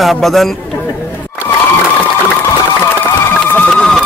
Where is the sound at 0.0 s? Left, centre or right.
Centre.